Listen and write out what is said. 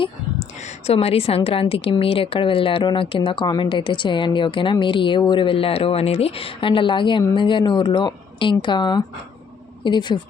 So మరి సంక్రాంతికి మీరు ఎక్కడ వెళ్ళారో నాకు కింద కామెంట్ అయితే చేయండి, ఓకేనా? మీరు ఏ ఊరు వెళ్ళారో అనేది. అండ్ అలాగే ఎమ్మిగనూరులో ఇంకా ఇది 50.